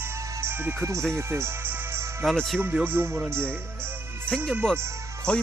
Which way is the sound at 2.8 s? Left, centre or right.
Right.